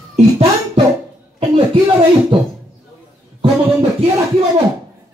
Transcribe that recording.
Y tanto en la esquina de esto, como donde quiera que íbamos.